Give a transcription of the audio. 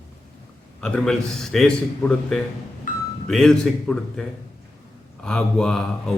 ಅದ್ರ ಮೇಲೆ ಸ್ಟೇ ಸಿಕ್ಬಿಡುತ್ತೆ, ಬೇಲ್ ಸಿಕ್ಬಿಡುತ್ತೆ. ಆಗುವ.